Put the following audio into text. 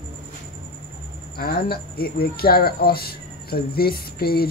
And it will carry us to this page.